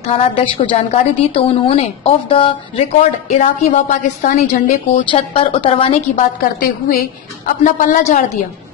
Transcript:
थानाध्यक्ष को जानकारी दी तो उन्होंने of the record Iraqi व पाकिस्तानी झंडे को छत पर उतरवाने की बात करते हुए अपना पल्ला झाड़ दिया।